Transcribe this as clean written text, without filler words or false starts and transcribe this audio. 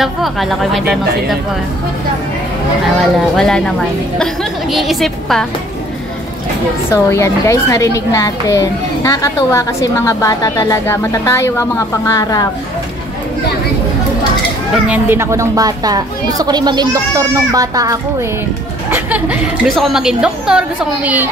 Po, akala ko may tanong si Dapo. Ah, wala, wala naman. Nag-iisip pa. So, yan guys, narinig natin. Nakakatuwa kasi mga bata talaga, matatayo ang mga pangarap. Ganyan din ako nung bata. Gusto ko rin maging doktor nung bata ako eh. Gusto ko maging doktor, gusto ko maging